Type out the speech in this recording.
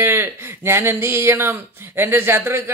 ഞാൻ എന്ത് ചെയ്യണം? എന്റെ ശത്രുക്കൾ.